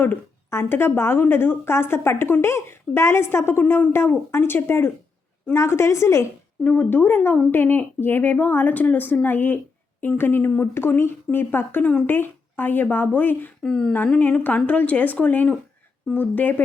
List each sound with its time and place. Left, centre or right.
0.0 s a woman's voice: left
6.7 s a woman's voice: left
13.6 s speech: centre
14.2 s speech: left